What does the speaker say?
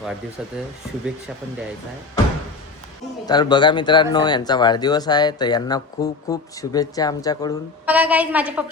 वाढदिवसाचं शुभेच्छा पण द्यायचा आहे. तर बघा मित्रांनो, यांचा वाढदिवस आहे, तर यांना खूप खूप शुभेच्छा आमच्याकडून. बघा गाईज, माझे पप्पा.